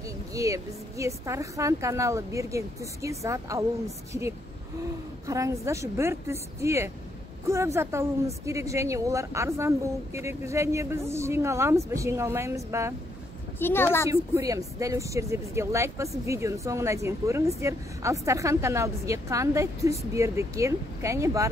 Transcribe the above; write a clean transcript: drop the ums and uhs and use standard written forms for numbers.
Бізге Стархан каналы берген түске зат алуымыз керек. Қараңыздаршы, бір түсте көп зат алуымыз керек және олар арзан болу керек. Және біз жеңе аламыз ба, жеңе алмаймыз ба? Жеңе аламыз. Көреміз. Дәл осы жерде бізге лайк басып, видеоның соңына дейін көріңіздер. Ал Стархан каналы бізге қандай түс берді екен? Кәне, бар.